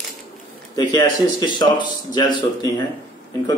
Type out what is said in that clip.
देखिए ऐसी इसकी सॉफ्ट जेल्स होती हैं, इनको।